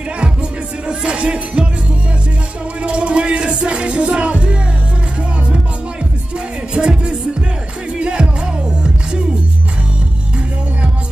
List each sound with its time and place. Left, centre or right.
0.2 s music: right
2.8 s a sound: right
3.6 s music: right
6.7 s music: centre